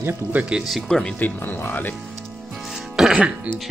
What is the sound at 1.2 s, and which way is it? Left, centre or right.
Speech, left.